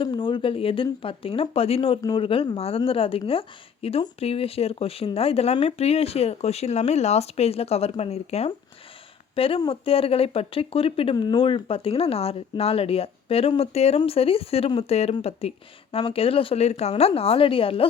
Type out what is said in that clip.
நூல்கள் எதுன்னு பார்த்தீங்கன்னா 11 நூல்கள், மறந்துடாதீங்க. இதுவும் previous year question தான். இதெல்லாமே previous year question எல்லாமே லாஸ்ட் பேஜில் கவர் பண்ணியிருக்கேன். பெருமுத்தையர்களை பற்றி குறிப்பிடும் நூல் பார்த்தீங்கன்னா நாலடியார். பெருமுத்தையரும் சரி சிறுமுத்தையரும் பற்றி நமக்கு எதில் சொல்லியிருக்காங்கன்னா நாலடியாரில்.